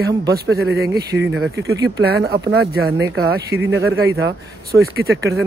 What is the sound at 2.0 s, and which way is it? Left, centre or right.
Speech, right.